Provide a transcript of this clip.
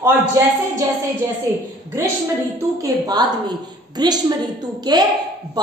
और जैसे जैसे जैसे ग्रीष्म ऋतु के बाद में, ग्रीष्म ऋतु के